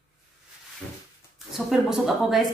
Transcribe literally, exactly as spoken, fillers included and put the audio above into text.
Super busog ako guys.